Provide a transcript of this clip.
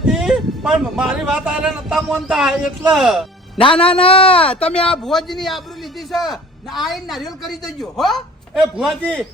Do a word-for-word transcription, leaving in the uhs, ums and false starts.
પણ મારી વાત આલે નતા માનતા એટલે. ના ના ના, તમે આ ભુવાજીની આબરૂ લીધી છે ને આ એ નારિયેળ કરી દેજો હો. એ ભુવાજી.